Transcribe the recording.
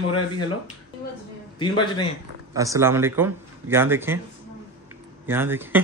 हो रहा है अभी? हेलो, 3 बज रहे हैं। अस्सलाम वालेकुम। यहाँ देखें, यहाँ देखें।